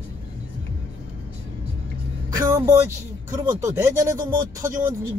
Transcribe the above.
그러면 또 내년에도 뭐 터지면.